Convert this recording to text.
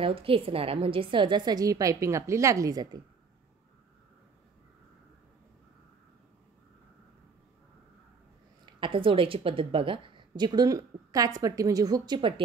आहोत खेचणारा, म्हणजे सहजासहजी ही पायपिंग आपली लागली जाते. आता जोडायची पद्धत बघा, जिकडून काचपट्टी म्हणजे हुकची पट्टी.